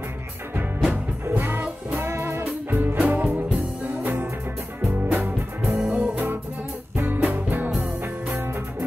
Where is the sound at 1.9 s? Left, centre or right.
Right.